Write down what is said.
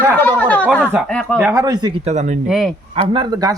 ও চাচা, ব্যাপার হইছে কিতা জানেন নি? হ্যাঁ। আপনার গাছ।